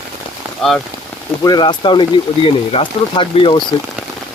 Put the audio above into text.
আর উপরে রাস্তাও নাকি ওদিকে নেই, রাস্তা তো থাকবেই অবশ্যই।